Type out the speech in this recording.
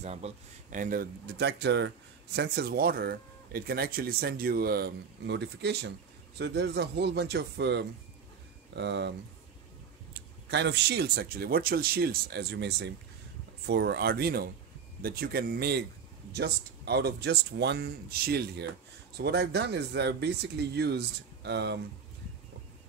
Example, and a detector senses water, it can actually send you a notification. So there's a whole bunch of kind of shields, actually virtual shields, as you may say, for Arduino that you can make just out of just one shield here. So what I've done is I've basically used